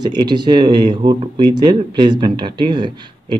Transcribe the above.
এটি হচ্ছে হুড উইথের প্লেসমেন্টটা, ঠিক আছে।